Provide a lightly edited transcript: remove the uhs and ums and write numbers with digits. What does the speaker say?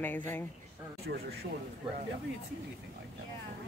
Amazing. Yours are shorter. Right. Nobody had seen anything like that before.